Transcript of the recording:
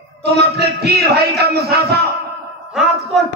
तुम अपने पीर भाई का मुसाफा हाथ को।